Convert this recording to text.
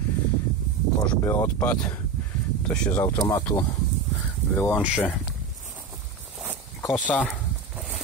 Kosz by odpadł, to się z automatu wyłączy kosa.